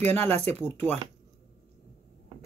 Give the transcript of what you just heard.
Là, c'est pour toi.